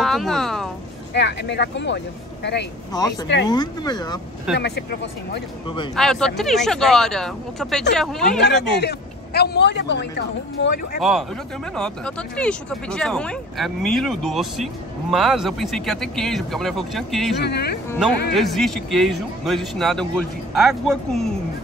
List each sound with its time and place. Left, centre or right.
0.0 s speech: centre
1.1 s speech: left
3.4 s speech: centre
4.6 s speech: left
5.9 s speech: centre
8.7 s speech: left
11.0 s speech: centre
17.4 s speech: left
18.3 s speech: centre